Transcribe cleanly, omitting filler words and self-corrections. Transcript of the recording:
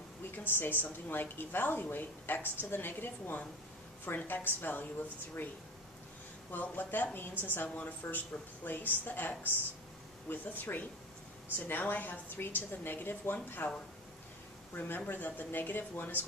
We can say something like evaluate x to the negative 1 for an x value of 3. Well, what that means is I want to first replace the x with a 3. So now I have 3 to the negative 1 power. Remember that the negative 1 is